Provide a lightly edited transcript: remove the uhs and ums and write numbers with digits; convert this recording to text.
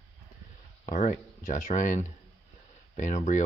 All right, Josh Ryan, Banobrio